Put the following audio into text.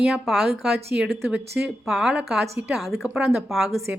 பாகு காய்ச்சி எடுத்து வச்சு பாலை காய்ச்சிட்டு அதுக்கப்புறம் அந்த பாகு.